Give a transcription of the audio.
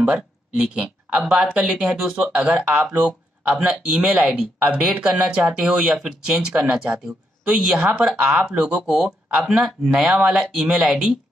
Number लिखें। अब बात कर लेते हैं दोस्तों, अगर आप लोग अपना email ID update करना चाहते हो या फिर चेंज करना चाहते हो तो यहाँ पर आप लोगों को अपना नया वाला ईमेल आईडी।